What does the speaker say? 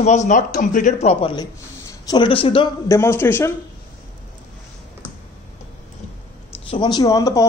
Was not completed properly. So let us see the demonstration. So once you on the power